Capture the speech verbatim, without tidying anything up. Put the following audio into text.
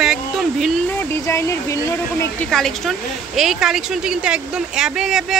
একদম ভিন্ন ডিজাইনের ভিন্ন রকম একটি কালেকশন। এই কালেকশনটি কিন্তু একদম অ্যাভেলেবেল।